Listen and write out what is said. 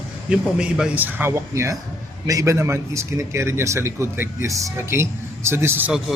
Yung po, may iba is hawak niya, may iba naman is kinakarry niya sa likod like this, okay? So this is also